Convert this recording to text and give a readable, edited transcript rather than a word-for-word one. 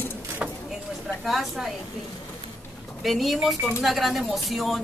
En nuestra casa, el PRI. Venimos con una gran emoción.